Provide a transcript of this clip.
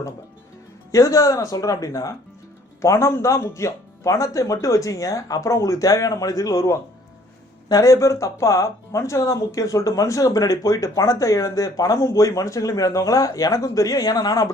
நம்ம எதுக்காக நான் சொல்கிறேன் அப்படின்னா, பணம் தான் முக்கியம். பணத்தை மட்டும் வச்சிங்க, அப்புறம் உங்களுக்கு தேவையான மனிதர்கள் வருவாங்க. நிறைய பேர் தப்பா மனுஷங்க தான் முக்கியம்னு சொல்லிட்டு மனுஷங்க பின்னாடி போயிட்டு பணத்தை இழந்து பணமும் போய் மனுஷங்களும் இழந்தவங்கள எனக்கும் தெரியும். ஏன்னா நானும் அப்படி.